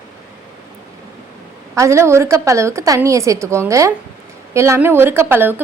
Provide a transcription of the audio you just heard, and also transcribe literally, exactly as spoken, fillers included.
அதில் ஒரு கப் அளவுக்கு தண்ணியை சேர்த்துக்கோங்க. எல்லாமே ஒரு கப் அளவுக்கு.